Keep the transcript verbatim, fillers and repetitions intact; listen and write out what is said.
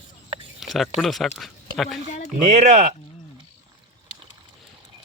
ಸಾಕು ಬಿಡು, ಸಾಕು. ನೀರು.